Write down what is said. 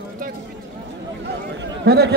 Береке.